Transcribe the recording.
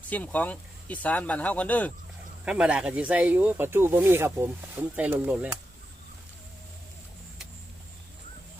ซิมของอีสานบ้านเฮากันเด้อ ธรรมดาก็สิใส่อยู่ปลาทูบ่มีครับผม ผมใส่หล่นๆเลย